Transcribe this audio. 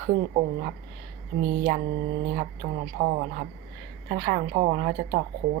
ครึ่งองค์ครับจะมียันนี่ครับตรงหลวงพ่อนะครับ ด้านข้างหลวงพ่อนะครับจะตอกโค้ด